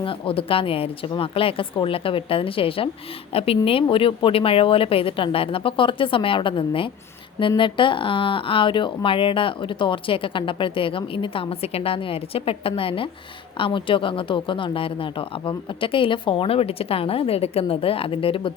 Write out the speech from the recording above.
ഒതുക്കാമെന്ന് വിചാരിച്ചു. അപ്പോൾ മക്കളെയൊക്കെ സ്കൂളിലൊക്കെ വിട്ടതിന് ശേഷം പിന്നെയും ഒരു പൊടിമഴ പോലെ പെയ്തിട്ടുണ്ടായിരുന്നു. അപ്പോൾ കുറച്ച് സമയം അവിടെ നിന്നിട്ട് ആ ഒരു മഴയുടെ ഒരു തോർച്ചയൊക്കെ കണ്ടപ്പോഴത്തേക്കും ഇനി താമസിക്കേണ്ടെന്ന് വിചാരിച്ച് പെട്ടെന്ന് തന്നെ ആ മുറ്റമൊക്കെ അങ്ങ് തൂക്കുന്നുണ്ടായിരുന്നു കേട്ടോ. അപ്പം ഒറ്റക്കൈയിൽ ഫോണ് പിടിച്ചിട്ടാണ് ഇത് എടുക്കുന്നത്. അതിന്റെ ഒരു